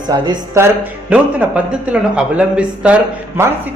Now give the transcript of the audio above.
సాధిస్తారు. నూతన పద్ధతులను అవలంబిస్తారు. మానసిక